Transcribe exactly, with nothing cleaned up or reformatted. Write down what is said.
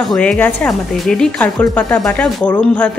হয়ে গেছে আমাদের রেডি খারকোল পাতা বাটা গরম ভাতে।